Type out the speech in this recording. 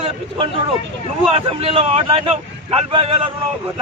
తెప్పించుకొని చూడు. నువ్వు అసెంబ్లీలో మాట్లాడినావు 40,000 రుణం.